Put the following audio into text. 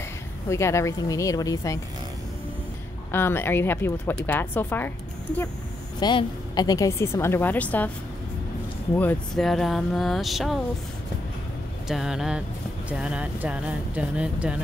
We got everything we need. What do you think? Are you happy with what you got so far? Yep. Finn, I think I see some underwater stuff. What's that on the shelf? Dun-dun, dun-dun, dun-dun, dun-dun, dun.